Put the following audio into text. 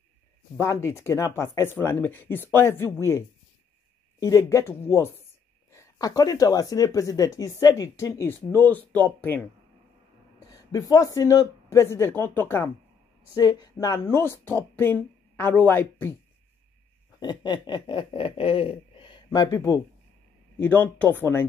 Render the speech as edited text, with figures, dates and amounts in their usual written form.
Bandit, kidnappers, ex-Fulani men, it's all everywhere. E dey get worse. According to our senior president, he said the thing is no stopping. Before senior president come talk am, say na no stopping RIP. My people, e don tough for Nigeria.